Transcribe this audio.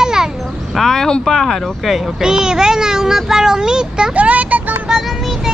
Ah, es un pájaro, ok, ok. Sí, ven, es una palomita. Solo estas son palomitas.